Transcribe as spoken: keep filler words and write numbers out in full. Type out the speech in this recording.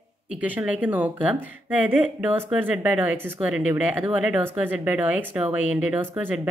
ഇക്വേഷനിലേക്ക് നോക്കുക. അതായത് dou square z by dou x square ഉണ്ട് ഇവിടെ. അതുപോലെ dou square z by dou x dou y ഉണ്ട്, dou square z by.